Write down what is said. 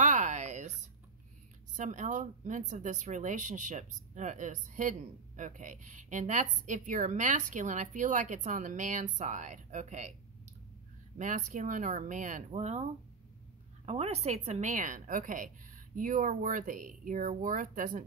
Some elements of this relationship is hidden. Okay. And that's if you're a masculine, I feel like it's on the man side. Okay. Masculine or man. Well, I want to say it's a man. Okay. You are worthy. Your worth doesn't